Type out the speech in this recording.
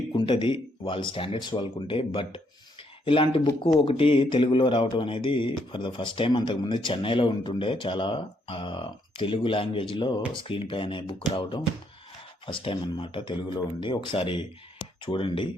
ఉంటుంది, వాళ్ళ standards వాళ్ళకుంటే. But ఇలాంటి బుక్ ఒకటి తెలుగులో రావటం అనేది for the first time. అంతకుముందు చెన్నైలో ఉంటుండే చాలా. తెలుగు లాంగ్వేజ్లో స్క్రీన్ ప్లే అనే బుక్ రావటం ఫస్ట్ టైం అనమాట. తెలుగులో ఉంది, ఒకసారి చూడండి.